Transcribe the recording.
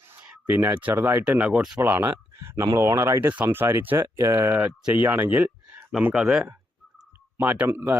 പിന്നെ ചെറുതായിട്ട് നെഗോഷ്യബിളാണ്. നമ്മൾ ഓണറായിട്ട് സംസാരിച്ച് ചെയ്യുകയാണെങ്കിൽ നമുക്കത് മാറ്റം.